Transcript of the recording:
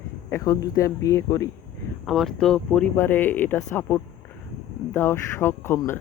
এখন যদি আমি বিয়ে করি, আমার তো পরিবারে এটা সাপোর্ট দেওয়া সক্ষম না।